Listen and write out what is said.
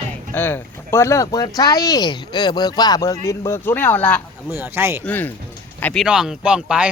เออ เปิดฤกษ์เปิดชัย เออ เบิกฟ้าเบิกดินเบิกสู่แนวละ เอามือเอาชัย ให้พี่น้องป้องปาย